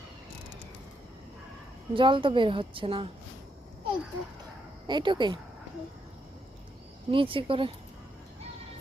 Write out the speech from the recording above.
জল তো বের হচ্ছে না। এইটুকুই নিচে করে।